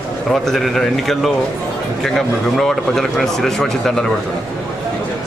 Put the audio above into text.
తర్వాత జరిగిన ఎన్నికల్లో ముఖ్యంగా వేములవాడ ప్రజలకు నేను శిరస్సు వంచి దండాలు పెడుతున్నాను.